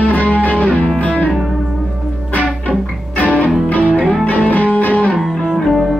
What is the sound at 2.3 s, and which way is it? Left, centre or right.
Music, left.